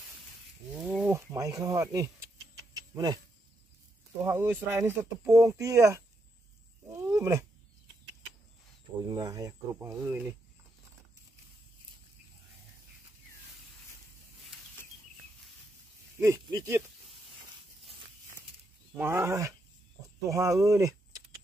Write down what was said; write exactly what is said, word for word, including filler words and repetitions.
អូ my god នេះម្នេះតោះអើយស្រែនេះទៅតពងទាអូម្នេះជួយមកហើយគ្រប់ហើយនេះនេះនេះទៀតមកតោះអើយនេះ។